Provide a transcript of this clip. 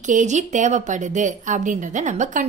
KG தேவைப்படுது அப்படின்றத நம்ம.